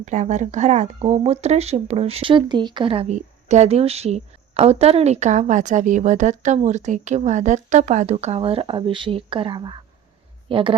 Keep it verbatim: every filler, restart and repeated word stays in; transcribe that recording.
संपल्यावर घरात गोमूत्र शिंपडून शुद्धी करावी. त्या दिवशी अवतरणिका वाचावी व दत्तमूर्ती किंवा दत्तपादुकावर अभिषेक करावा. या.